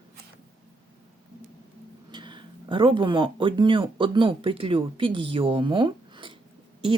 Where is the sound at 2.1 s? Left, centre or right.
Centre.